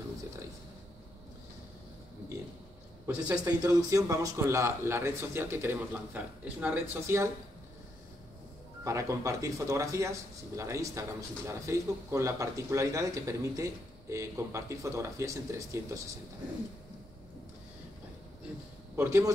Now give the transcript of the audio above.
Anuncio tradicional. Bien, pues hecha esta introducción, vamos con la red social que queremos lanzar. Es una red social para compartir fotografías, similar a Instagram o similar a Facebook, con la particularidad de que permite compartir fotografías en 360 grados. Vale. ¿Por qué hemos